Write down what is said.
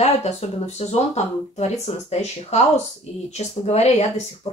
Особенно в сезон, там творится настоящий хаос, и, честно говоря, я до сих пор